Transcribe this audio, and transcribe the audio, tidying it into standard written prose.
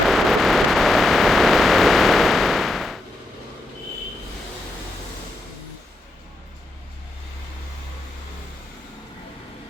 (no speech)